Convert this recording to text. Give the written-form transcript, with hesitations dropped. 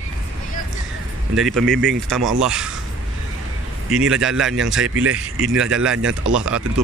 Menjadi pembimbing tetamu Allah. Inilah jalan yang saya pilih, inilah jalan yang Allah Ta'ala tentu.